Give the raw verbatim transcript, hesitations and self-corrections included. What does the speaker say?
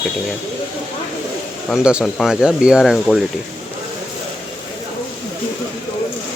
પંદરસો ને પાંચ. હા, બિયારણ ક્વોલિટી.